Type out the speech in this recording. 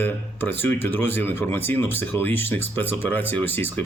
Працюють підрозділи інформаційно-психологічних спецоперацій Російської.